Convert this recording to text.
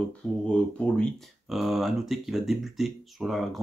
pour lui. À noter qu'il va débuter sur la grande